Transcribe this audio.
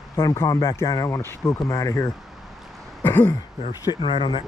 Let them calm back down. I don't want to spook them out of here. They're sitting right on that